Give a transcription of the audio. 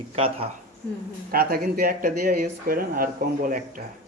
কাঁথা, কাঁথা কিন্তু একটা দিয়ে ইউজ করেন আর কম্বল একটা।